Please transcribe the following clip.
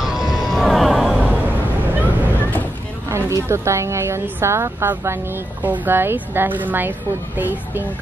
Andito tayo ngayon sa Cavanico, guys, dahil may food tasting.